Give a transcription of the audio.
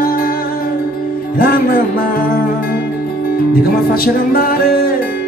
Na, na, na, di come è facile andare.